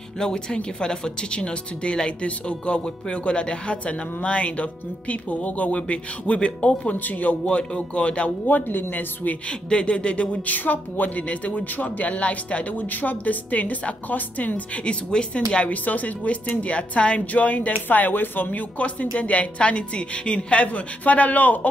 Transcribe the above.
Lord, we thank you, Father, for teaching us today like this, oh God. We pray, oh God, that the hearts and the mind of people, oh God, will be open to your word, oh God. That worldliness, they will drop worldliness, they will drop their lifestyle, they will drop this thing. This accosting is wasting their resources, wasting their time, drawing them far away from you, costing them their eternity in heaven. Father, Lord,